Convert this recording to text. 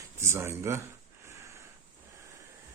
Dizaynda.